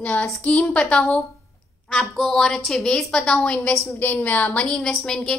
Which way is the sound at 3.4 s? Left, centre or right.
Left.